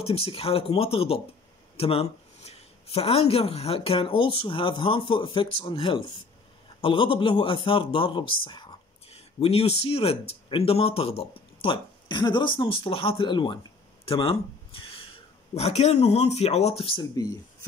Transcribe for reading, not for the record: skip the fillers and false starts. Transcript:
تمسك حالك وما تغضب، تمام؟ ف anger can also have harmful effects on health. الغضب له آثار ضارة بالصحة. When you see red، عندما تغضب. طيب، إحنا درسنا مصطلحات الألوان، تمام؟ وحكينا انه هون في عواطف سلبية.